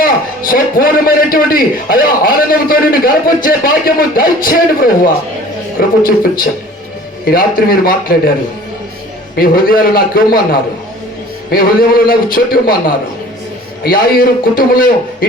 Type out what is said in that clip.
సంపూర్ణమైనటువంటి అయా ఆనందంతో నిన్ను గణపరిచే భాగ్యము దయచేయండి ప్రభువా. కృప చూపించండి. ఈ రాత్రి మీరు మాట్లాడారు, మీ హృదయాలు నాకు ఇవ్వమన్నారు, మీ హృదయంలో నాకు చోటు ఇవ్వమన్నారు. యాయీరు కుటుంబంలో.